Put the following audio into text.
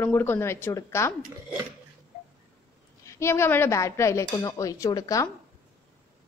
കൂടി ഒന്ന് വെച്ച് കൊടുക്കാം. ഇനി നമുക്ക് നമ്മളുടെ ബാറ്റർ അതിലേക്കൊന്ന് ഒഴിച്ചു കൊടുക്കാം.